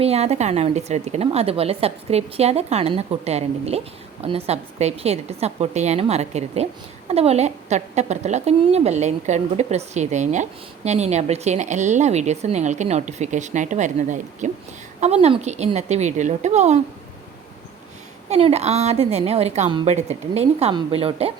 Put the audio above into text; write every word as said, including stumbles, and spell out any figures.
ചെയ്യാതെ കാണാൻ വേണ്ടി ശ്രദ്ധിക്കണം. അതുപോലെ സബ്സ്ക്രൈബ് ചെയ്യാതെ കാണുന്ന കൂട്ടുകാരുണ്ടെങ്കിൽ ഒന്ന് സബ്സ്ക്രൈബ് ചെയ്തിട്ട് സപ്പോർട്ട് ചെയ്യാനും മറക്കരുത്. അതുപോലെ തൊട്ടപ്പുറത്തുള്ള കുഞ്ഞു ബെല്ലൈക്കൺ കൂടി പ്രസ് ചെയ്ത് കഴിഞ്ഞാൽ ഞാൻ ഇനേബിൾ ചെയ്യുന്ന എല്ലാ വീഡിയോസും നിങ്ങൾക്ക് നോട്ടിഫിക്കേഷനായിട്ട് വരുന്നതായിരിക്കും. അപ്പോൾ നമുക്ക് ഇന്നത്തെ വീഡിയോയിലോട്ട് പോവാം. ഞാനിവിടെ ആദ്യം തന്നെ ഒരു കമ്പെടുത്തിട്ടുണ്ട്. ഇനി കമ്പിലോട്ട്